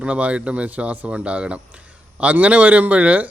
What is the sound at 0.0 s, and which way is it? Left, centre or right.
A man's voice, right.